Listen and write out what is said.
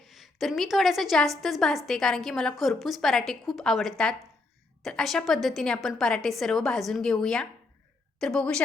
तर मी थोडंसं जास्तच भाजते, कारण की मला खरपूस पराठे खूप आवडतात. तर अशा पद्धतीने आपण पराठे सर्व भाजून घेऊया. तर बघू शकता.